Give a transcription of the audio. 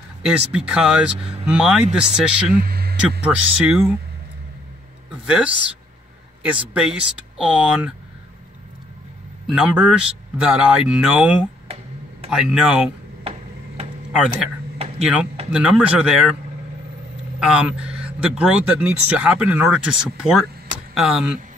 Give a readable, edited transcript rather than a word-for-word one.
Is because my decision to pursue this is based on numbers that I know are there. You know, the numbers are there. The growth that needs to happen in order to support